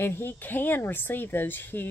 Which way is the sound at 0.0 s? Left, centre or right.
Left.